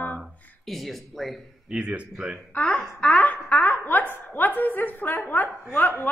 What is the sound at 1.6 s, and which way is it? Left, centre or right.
Speech, right.